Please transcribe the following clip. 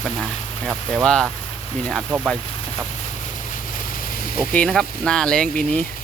ปัญหานะครับ แต่ว่ามีในอัดท่อใบนะครับ โอเคนะครับ หน้าแรงปีนี้